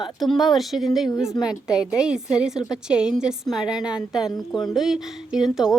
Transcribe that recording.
ತುಂಬ ವರ್ಷದಿಂದ ಯೂಸ್ ಮಾಡ್ತಾಯಿದ್ದೆ. ಈ ಸರಿ ಸ್ವಲ್ಪ ಚೇಂಜಸ್ ಮಾಡೋಣ ಅಂತ ಅಂದ್ಕೊಂಡು ಇದನ್ನು.